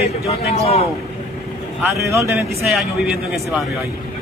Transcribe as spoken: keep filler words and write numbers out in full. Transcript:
Yo tengo alrededor de veintiséis años viviendo en ese barrio ahí.